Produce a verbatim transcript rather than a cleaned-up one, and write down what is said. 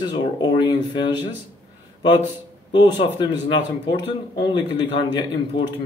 Or orient faces, but both of them is not important. Only click on the import.